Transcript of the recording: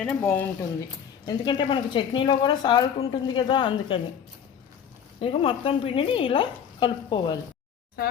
బాగుంటుంది, ఎందుకంటే మనకు చట్నీలో కూడా సాల్ట్ ఉంటుంది కదా, అందుకని. ఇదిగో మొత్తం పిండిని ఇలా కలుపుకోవాలి.